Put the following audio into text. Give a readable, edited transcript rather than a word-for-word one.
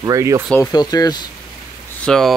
Radial flow filters. So.